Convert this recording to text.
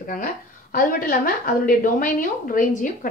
இருக்காங்க. அது மட்டும் இல்லாமல் அதனுடைய டொமைனையும் ரேஞ்சையும்.